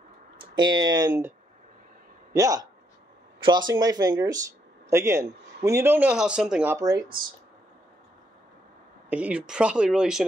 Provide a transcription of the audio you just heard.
And yeah, crossing my fingers. Again, when you don't know how something operates, you probably really shouldn't.